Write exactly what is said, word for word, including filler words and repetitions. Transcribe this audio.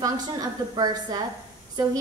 Function of the bursa. So he